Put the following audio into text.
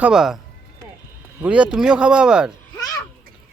খাবা গুড়িয়া? তুমিও খাবা আবার?